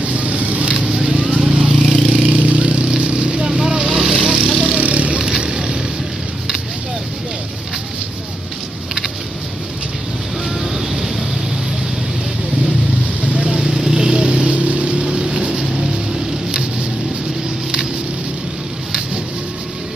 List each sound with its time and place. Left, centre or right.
0.0 s vehicle: right
0.9 s vehicle: right
1.8 s vehicle: centre
2.1 s vehicle: right
3.4 s vehicle: right
4.5 s vehicle: centre
4.7 s vehicle: right
5.2 s vehicle: right
10.6 s vehicle: centre
13.2 s vehicle: right
13.7 s vehicle: centre; by 15.3 s right
15.6 s vehicle: right